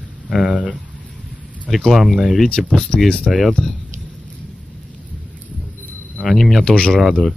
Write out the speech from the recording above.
Рекламные, видите, пустые стоят. Они меня тоже радуют.